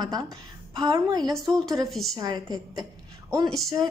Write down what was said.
Parmağıyla sol tarafı işaret etti. Onun işaret